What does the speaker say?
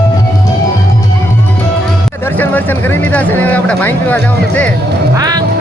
દર્શન વર્શન કરી લીધા છે ને હવે આપણે ભાંગ પીવા જવાનું છે.